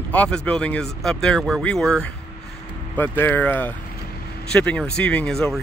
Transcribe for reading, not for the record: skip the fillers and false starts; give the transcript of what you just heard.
Office building is up there where we were, but their shipping and receiving is over